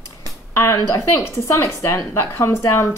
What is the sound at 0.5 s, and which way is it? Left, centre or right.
A woman's voice, left.